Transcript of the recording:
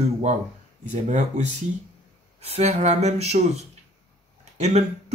Waouh, ils aimeraient aussi faire la même chose. Et même